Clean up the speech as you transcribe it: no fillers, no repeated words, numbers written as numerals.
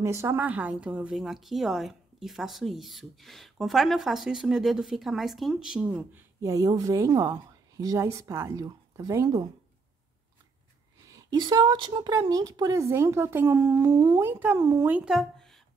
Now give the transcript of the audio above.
Começou a amarrar, então eu venho aqui, ó, e faço isso. Conforme eu faço isso, meu dedo fica mais quentinho. E aí, eu venho, ó, e já espalho, tá vendo? Isso é ótimo pra mim, que, por exemplo, eu tenho muita, muita